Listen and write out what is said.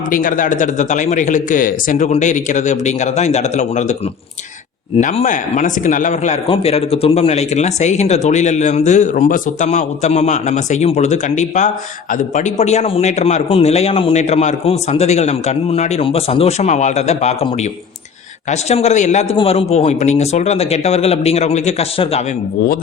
அப்படிங்கிறது அடுத்தடுத்த தலைமுறைகளுக்கு சென்று கொண்டே இருக்கிறது அப்படிங்கிறத இந்த இடத்துல உணர்ந்துக்கணும். நம்ம மனசுக்கு நல்லவர்களாக இருக்கும், பிறருக்கு துன்பம் நிலைக்கலாம். செய்கின்ற தொழிலிலிருந்து ரொம்ப சுத்தமாக உத்தமமாக நம்ம செய்யும் பொழுது கண்டிப்பாக அது படிப்படியான முன்னேற்றமாக இருக்கும், நிலையான முன்னேற்றமாக இருக்கும். சந்ததிகள் நம் கண் முன்னாடி ரொம்ப சந்தோஷமாக வாழ்றதை பார்க்க முடியும். கஷ்டங்கிறது எல்லாத்துக்கும் வரும் போகும். இப்போ நீங்கள் சொல்கிற அந்த கெட்டவர்கள் அப்படிங்கிறவங்களுக்கே கஷ்டம் இருக்கு. அவன்.